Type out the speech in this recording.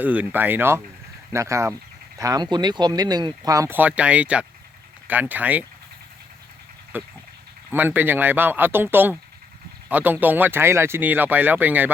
อื่นไปเนาะ นะครับ ถามคุณนิคมนิดนึงความพอใจจาก การใช้ มันเป็นอย่างไรบ้าง เอาตรงๆ เอาตรงๆว่าใช้ราชินีเราไปแล้วเป็นไงบ้าง